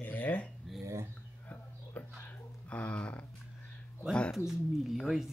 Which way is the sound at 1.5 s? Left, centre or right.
Left.